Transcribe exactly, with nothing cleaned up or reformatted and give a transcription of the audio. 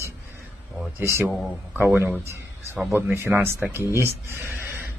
Вот, если у кого-нибудь свободные финансы такие есть.